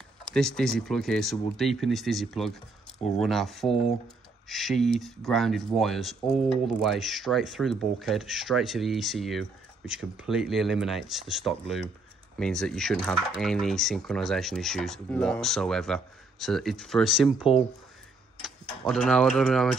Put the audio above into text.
This dizzy plug here, so we'll deepen this dizzy plug. We'll run our 4 sheathed grounded wires all the way straight through the bulkhead, straight to the ECU, which completely eliminates the stock loom. Means that you shouldn't have any synchronization issues whatsoever. So it, for a simple, I don't know how much.